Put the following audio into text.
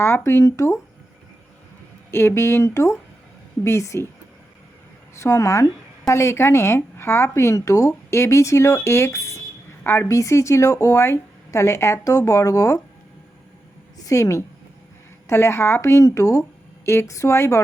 Half into AB into BC সমান, তাহলে এখানে half into AB ছিল এক্স আর বিসি ছিল ওয়াই, তাহলে এত বর্গ সেমি, তাহলে half into x Y.